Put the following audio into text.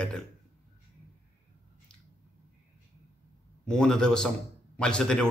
3 ദിവസം മത്സ്യത്തിന്റെ.